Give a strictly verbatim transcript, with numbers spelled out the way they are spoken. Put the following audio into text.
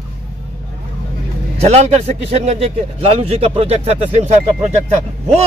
जलालगढ़ से किशनगंज एक लालू जी का प्रोजेक्ट था, तस्लीम साहब का प्रोजेक्ट था, वो।